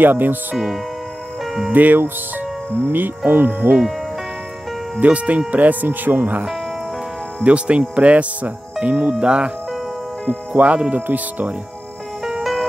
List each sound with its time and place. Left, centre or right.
0.0 s speech: right
1.7 s speech: right
3.3 s speech: right
5.0 s speech: right
5.5 s speech: right
7.4 s speech: right
10.2 s speech: right
11.0 s speech: right